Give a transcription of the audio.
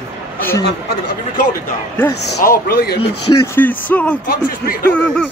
Have you recorded that? Yes. Oh, brilliant. You cheeky sod. I'm just being honest.